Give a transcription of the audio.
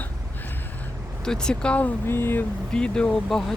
То цікаві відео.